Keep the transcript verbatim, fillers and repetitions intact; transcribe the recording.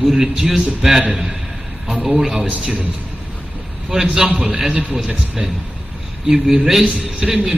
Will reduce the burden on all our students. For example, as it was explained, if we raise three million.